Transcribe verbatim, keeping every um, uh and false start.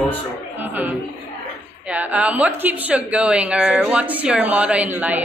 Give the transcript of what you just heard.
Also for me. Yeah. Um, what keeps you going, or what's your motto in life?